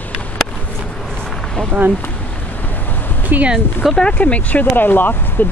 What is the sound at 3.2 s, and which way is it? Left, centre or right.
Speech, right.